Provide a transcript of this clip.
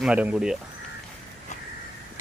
മരം കൂടിയാണ്.